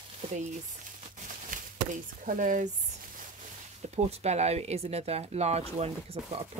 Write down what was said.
For these colours. The Portobello is another large one because I've got a